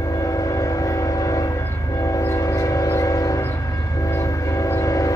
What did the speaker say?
(no speech)